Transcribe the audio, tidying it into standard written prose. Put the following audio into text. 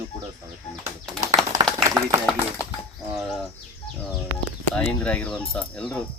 ಕೂಡ ಸ್ವಾಗತವನ್ನು ಕೊಡುತ್ತೇನೆ. ಅದೇ ರೀತಿಯಾಗಿ ತಾಯಂದಿರಾಗಿರುವಂಥ ಎಲ್ಲರೂ.